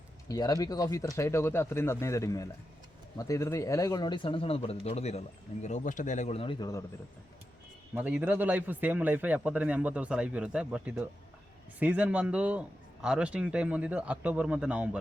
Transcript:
ಈ arabica coffee ಈ ಥರ ಸ್ಟ್ರೈಟ್ ಹೋಗುತ್ತೆ 10ರಿಂದ 15 ಅಡಿ ಮೇಲೆ. ಮತ್ತು ಇದ್ರದ್ದು ಎಲೆಗಳು ನೋಡಿ, ಸಣ್ಣ ಸಣ್ಣದು ಬರುತ್ತೆ, ದೊಡ್ಡದಿರಲ್ಲ. ನಿಮಗೆ ರೋಬಸ್ಟದ ಎಲೆಗಳು ನೋಡಿ ದೊಡ್ಡ ದೊಡ್ಡದಿರುತ್ತೆ. ಮತ್ತು ಇದರದ್ದು ಲೈಫ್ ಸೇಮ್ ಲೈಫೇ, 70ರಿಂದ 80 ವರ್ಷ ಲೈಫ್ ಇರುತ್ತೆ. ಬಟ್ ಇದು ಸೀಸನ್ ಬಂದು ಹಾರ್ವೆಸ್ಟಿಂಗ್ ಟೈಮ್ ಬಂದಿದ್ದು ಅಕ್ಟೋಬರ್ ಮತ್ತು ನವಂಬರ್.